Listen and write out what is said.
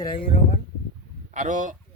Rabiur Rahman. Aro.